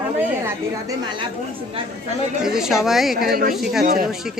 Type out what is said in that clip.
এই যে সবাই এখানে লস্যি খাচ্ছে, লস্যি।